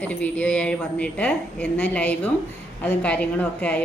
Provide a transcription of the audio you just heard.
ഒരു വീഡിയോയായി വന്നിട്ട് എന്ന് ലൈവും അതും കാര്യങ്ങളും ഒക്കെ ആയി.